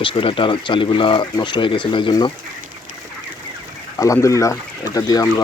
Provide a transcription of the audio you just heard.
বিশেষ করে এটার চালিগুলা নষ্ট হয়ে গেছিলো, এই জন্য আলহামদুলিল্লাহ এটা দিয়ে আমরা।